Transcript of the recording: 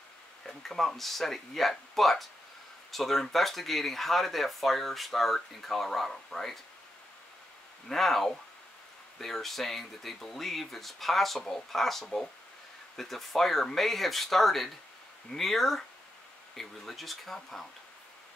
Haven't come out and said it yet, but so they're investigating how did that fire start in Colorado, right? Now they are saying that they believe it's possible that the fire may have started near a religious compound.